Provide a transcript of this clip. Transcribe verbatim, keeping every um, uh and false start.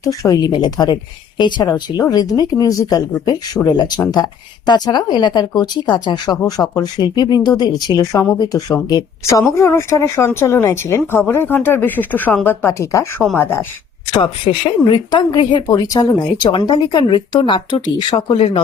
শৈলী মেলে ধরেন। এছাড়াও ছিল রিদমিক মিউজিক্যাল গ্রুপের সুরেলা সন্ধ্যা। তাছাড়াও এলাকার কচি কাঁচা সহ সকল শিল্পীবৃন্দদের ছিল সমবেত সঙ্গীত। সমগ্র অনুষ্ঠানের সঞ্চালনায় ছিলেন খবরের ঘন্টার বিশিষ্ট সংবাদ পাঠিকা সোমা দাস। সবশেষে নৃত্যাঙ্গৃহের পরিচালনায় চণ্ডালিকা নৃত্য নাট্যটি সকলের।